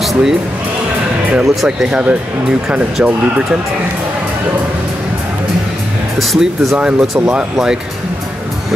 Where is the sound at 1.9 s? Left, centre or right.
Right.